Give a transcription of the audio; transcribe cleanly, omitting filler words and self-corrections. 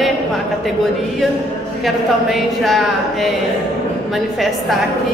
Com a categoria. Quero também já manifestar aqui.